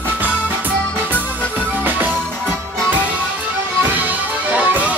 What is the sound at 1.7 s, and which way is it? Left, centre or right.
Music, right.